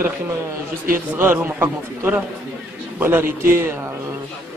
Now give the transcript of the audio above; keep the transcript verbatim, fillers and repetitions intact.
كيما جزئيات صغار هما حكموا في الكرة، balle arrêtée.